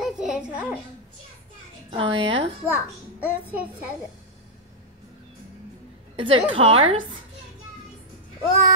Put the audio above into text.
Oh, yeah? Is it cars?